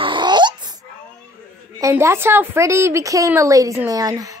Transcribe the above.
And that's how Freddy became a ladies' man.